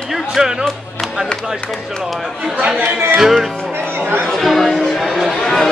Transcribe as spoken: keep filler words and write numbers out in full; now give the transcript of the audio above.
You turn up and the place comes alive. Beautiful.